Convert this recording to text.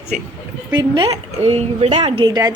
പിന്നെ ഇവിടെ അഖിൽരാജ്.